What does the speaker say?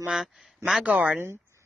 My garden.